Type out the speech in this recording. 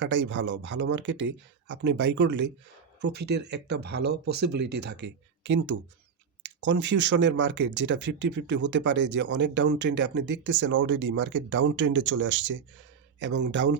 থাকাটাই ভালো। ভালো মার্কেটে আপনি বাই করলে প্রফিটের একটা ভালো পসিবিলিটি থাকে। কিন্তু কনফিউশনের মার্কেট যেটা 50-50 হতে পারে, যে অনেক ডাউন ট্রেন্ডে আপনি দেখতেছেন already market down ট্রেন্ডে চলে আসছে এবং ডাউন।